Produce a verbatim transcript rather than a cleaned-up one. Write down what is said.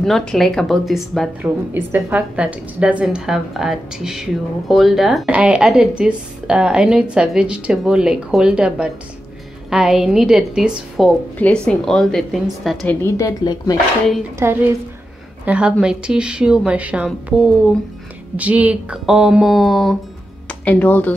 Not like about this bathroom is the fact that it doesn't have a tissue holder. I added this, uh, I know it's a vegetable like holder, but I needed this for placing all the things that I needed, like my toiletries. I have my tissue, my shampoo, Jik, Omo, and all those.